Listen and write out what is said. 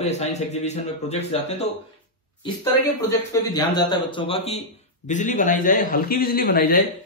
Science exhibition में projects जाते हैं, तो इस तरह के प्रोजेक्ट्स पे भी ध्यान जाता है बच्चों का कि बिजली बनाई जाए, हल्की बिजली बनाई जाए।